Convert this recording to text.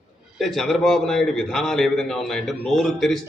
అంటే చంద్రబాబు నాయుడు విధానాలు ఏ విధంగా ఉన్నాయంటే నోరు తెరిస్తే.